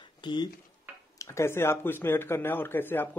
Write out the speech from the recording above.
कि कैसे आपको इसमें ऐड करना है और कैसे आपको।